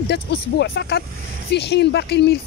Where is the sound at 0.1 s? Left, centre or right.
Left.